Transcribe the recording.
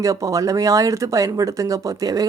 அப்பா, வல்லமையாக எடுத்து பயன்படுத்துங்கப்பா. தேவைகள்.